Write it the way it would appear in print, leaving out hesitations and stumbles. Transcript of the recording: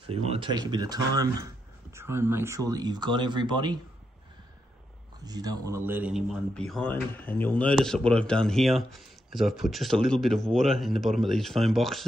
So you want to take a bit of time, try and make sure that you've got everybody, because you don't want to let anyone behind. And you'll notice that what I've done here is I've put just a little bit of water in the bottom of these foam boxes.